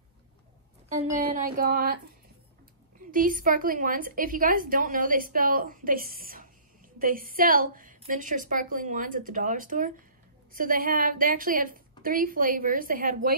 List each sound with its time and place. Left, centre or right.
1.1 s a woman's voice: right
3.1 s a woman's voice: right